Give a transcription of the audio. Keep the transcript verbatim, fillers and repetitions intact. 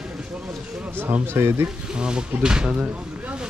Samsa yedik. Ha bak, burada bir tane.